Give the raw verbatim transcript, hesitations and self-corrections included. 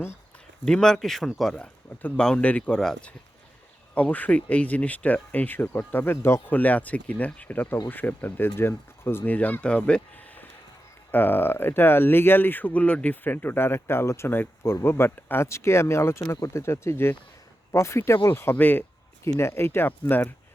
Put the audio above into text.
Demarcation করা, অর্থাৎ boundary করা আছে। অবশ্যই এই জিনিসটা এনশিওর করতে হবে। দখলে আছে কিনা সেটা তো অবশ্যই আপনাদের খোঁজ নিয়ে জানতে হবে। এটা লিগ্যাল ইস্যুগুলো ডিফারেন্ট, ওটা আর একটা আলোচনায় করব। বাট আজকে আমি আলোচনা করতে চাচ্ছি যে প্রফিটেবল হবে কিনা এইটা আপনার।